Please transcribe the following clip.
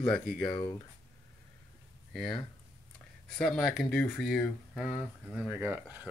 Lucky Gold. Yeah? Something I can do for you, huh? And then I got.